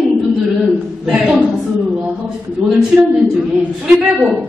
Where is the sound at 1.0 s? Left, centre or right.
Centre.